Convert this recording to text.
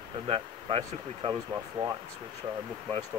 And that basically covers my flights, which I look most